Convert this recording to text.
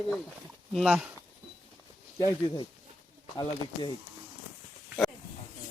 না। আল্লাহ দেখতে।